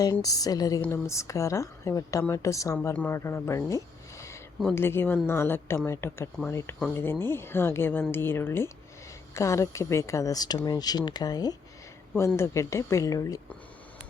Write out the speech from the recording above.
Friends, ಎಲ್ಲರಿಗೂ ನಮಸ್ಕಾರ. ಇವತ್ತು ಟೊಮೆಟೊ ಸಾಂಬಾರು ಮಾಡೋಣ ಬನ್ನಿ. ಮೊದಲಿಗೆ ಒಂದು 4 ಟೊಮೆಟೊ ಕಟ್ ಮಾಡಿ ಇಟ್ಕೊಂಡಿದ್ದೀನಿ. ಹಾಗೆ ಒಂದು ಈರುಳ್ಳಿ, ಖಾರಕ್ಕೆ ಬೇಕಾದಷ್ಟು ಮೆಣಸಿನ್ಕಾಯಿ, ಒಂದು ಗೆಡ್ಡೆ ಬೆಳ್ಳುಳ್ಳಿ.